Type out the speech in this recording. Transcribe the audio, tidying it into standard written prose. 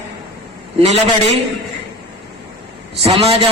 నిలబడి సమాజం.